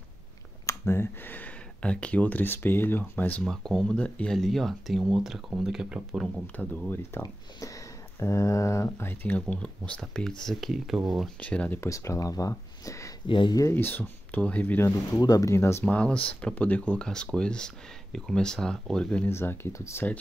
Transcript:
né? Aqui outro espelho, mais uma cômoda. E ali, ó, tem uma outra cômoda que é pra pôr um computador e tal. Aí tem alguns tapetes aqui que eu vou tirar depois pra lavar. E aí é isso. Tô revirando tudo, abrindo as malas pra poder colocar as coisas e começar a organizar aqui tudo certo.